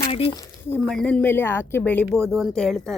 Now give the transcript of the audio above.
ಮಾಡಿ ಈ ಮಣ್ಣಿನ ಮೇಲೆ ಹಾಕಿ ಬೆಳಿಬೋದು ಅಂತ ಹೇಳ್ತಾರೆ.